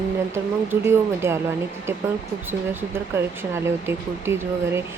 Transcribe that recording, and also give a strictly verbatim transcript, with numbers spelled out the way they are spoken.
नंतर मग झुडिओमध्ये आलो आणि तिथे पण खूप सुंदर सुंदर कलेक्शन आले होते, कुर्तीज वगैरे.